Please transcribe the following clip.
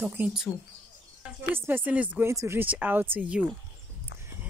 Talking to. This person is going to reach out to you.